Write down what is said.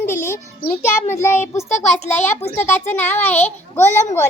दिली. मी त्यामधलं हे पुस्तक वाचलं. या पुस्तकाचं नाव आहे गोलम गोल.